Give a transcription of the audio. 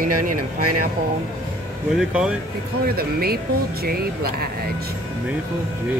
Green onion and pineapple. What do they call it? They call her the Maple J. Blige. Maple J.